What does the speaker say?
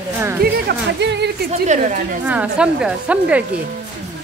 기계가 바지를 이렇게 선별을 안 해. 선별기.